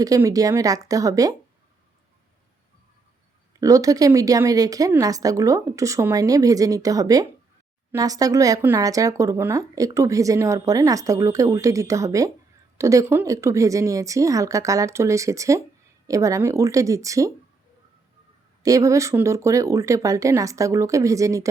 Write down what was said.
থেকে মিডিয়ামে রাখতে হবে। লো থেকে মিডিয়ামে রেখে নাস্তাগুলো একটু সময় নিয়ে ভেজে নিতে হবে। নাস্তাগুলো এখন নাড়াচাড়া করব না, একটু ভেজে নেওয়ার পরে নাস্তাগুলোকে উল্টে দিতে হবে। তো দেখুন একটু ভেজে নিয়েছি, হালকা কালার চলে এসেছে। এবার আমি উল্টে দিচ্ছি। তো এভাবে সুন্দর করে উল্টে পাল্টে নাস্তাগুলোকে ভেজে নিতে।